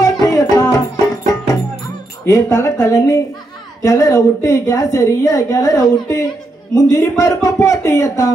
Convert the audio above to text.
ஏ தலை தலைன்னு கிளற விட்டு கேசரிய கிளற விட்டு முந்திரி பருப்ப போட்டு ஏத்தான்.